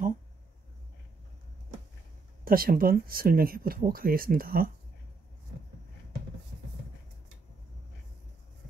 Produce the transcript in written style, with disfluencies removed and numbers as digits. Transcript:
다시 한번 설명해 보도록 하겠습니다.